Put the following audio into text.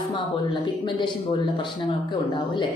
പോലുള്ള പിഗ്മെൻറ്റേഷൻ പോലുള്ള പ്രശ്നങ്ങളൊക്കെ ഉണ്ടാവും അല്ലേ.